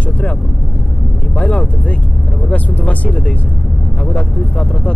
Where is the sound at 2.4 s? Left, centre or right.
Left.